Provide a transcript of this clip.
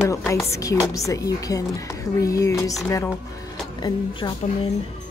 Little ice cubes that you can reuse, metal, and drop them in.